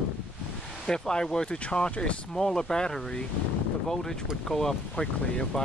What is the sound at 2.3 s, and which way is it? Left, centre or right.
Speech, centre.